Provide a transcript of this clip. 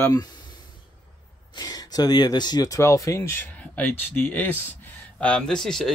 So yeah, this is your 12-inch HDS. This is